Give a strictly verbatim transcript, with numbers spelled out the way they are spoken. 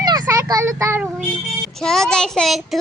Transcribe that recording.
Cycle ઉતારું. છ guys, એક.